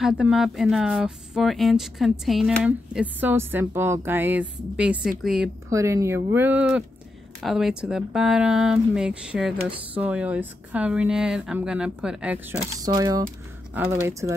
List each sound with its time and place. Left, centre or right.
0.0 s speech: centre
5.7 s speech: centre
12.8 s speech: centre